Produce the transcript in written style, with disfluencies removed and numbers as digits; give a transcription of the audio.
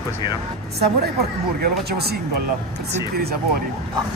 Così, no? Samurai Pork Burger lo facciamo single per sentire i sapori.